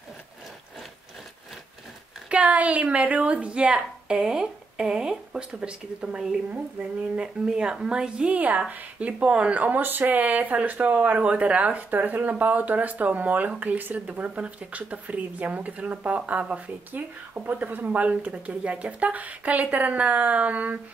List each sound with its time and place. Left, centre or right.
2.2 s speech: right; by 5.6 s centre
5.6 s speech: centre
8.3 s speech: right
11.9 s speech: right